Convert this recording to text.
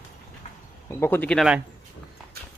พวกคุณจะกินอะไร